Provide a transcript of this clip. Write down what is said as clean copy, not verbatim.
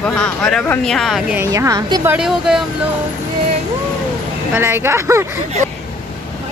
वहाँ, और अब हम यहाँ आ गए हैं। यहाँ इतने बड़े हो गए हम लोग। मलाइका।